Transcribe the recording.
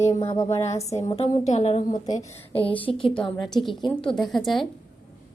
মা বাবারা আছে মোটামুটি আল্লাহর রহমতে শিক্ষিত আমরা ঠিকই, কিন্তু দেখা যায়।